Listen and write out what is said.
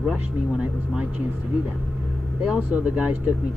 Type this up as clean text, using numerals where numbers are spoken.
Rushed me when it was my chance to do that. The guys took me